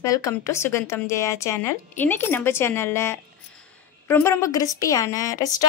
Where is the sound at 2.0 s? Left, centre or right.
Left.